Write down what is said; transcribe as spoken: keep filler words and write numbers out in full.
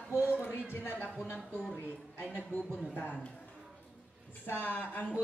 Apo, original apo ng Turi ay nagbubunutan. Sa ang